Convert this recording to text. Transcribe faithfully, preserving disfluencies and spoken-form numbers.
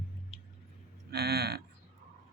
Nah.